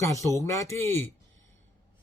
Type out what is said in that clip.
กาสสูงนะที่